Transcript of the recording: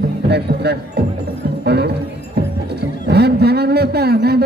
Tes, tes. Halo. Dan jangan lupa nanti.